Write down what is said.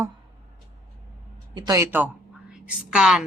Ito. Scan.